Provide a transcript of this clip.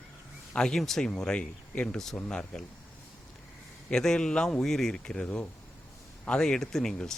அகிம்சை முறை என்று சொன்னார்கள். எதையெல்லாம் உயிர் இருக்கிறதோ அதை எடுத்து நீங்கள்.